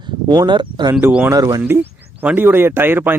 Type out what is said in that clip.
Owner ரெண்டு owner வண்டி. வண்டியுடைய டயர் பாயிண்ட்.